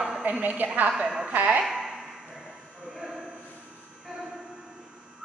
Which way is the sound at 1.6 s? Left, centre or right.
Centre.